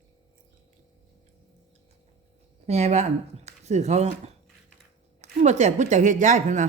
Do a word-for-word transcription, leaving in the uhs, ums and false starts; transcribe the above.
เป็นไงบ้างซื้อเขา มันบ่แซ่บผู้เจ้าเฮ็ดยายเพิ่นว่า